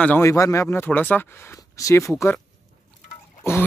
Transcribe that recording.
आ जाऊँ एक बार मैं अपना थोड़ा सा सेफ होकर।